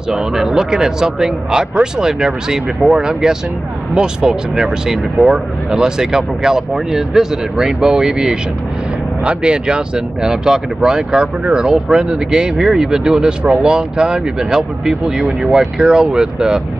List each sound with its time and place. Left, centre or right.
0.1 s speech: centre